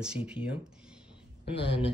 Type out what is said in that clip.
The CPU. And then